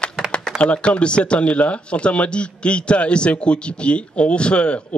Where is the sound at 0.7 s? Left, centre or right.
Left.